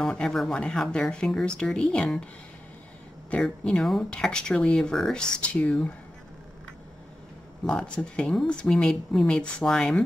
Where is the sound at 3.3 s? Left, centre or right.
Centre.